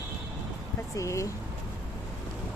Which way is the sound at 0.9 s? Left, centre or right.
Left.